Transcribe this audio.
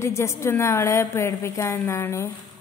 Just ഒന്ന് അവളെ പേടിപ്പിക്കാമെന്നാണ്.